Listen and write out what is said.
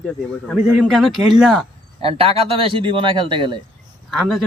আমি দেখলাম কেন খেললা। এখন টাকা তো বেশি দিব না খেলতে গেলে। আমরা তো।